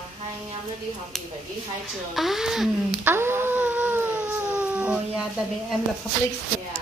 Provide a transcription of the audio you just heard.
Hai anh em nó đi học thì phải đi hai trường. À. Oh yeah, tại vì em là public school. Yeah.